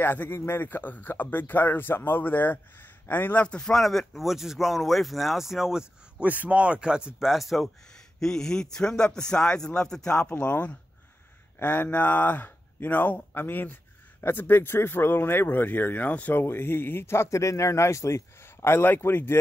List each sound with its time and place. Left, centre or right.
0.0 s speech: left
3.4 s speech: centre; by 19.3 s left